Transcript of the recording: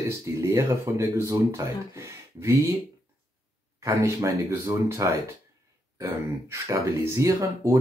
Ist die Lehre von der Gesundheit. Okay. Wie kann ich meine Gesundheit stabilisieren?